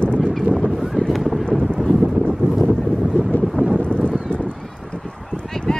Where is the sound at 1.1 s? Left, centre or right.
Centre.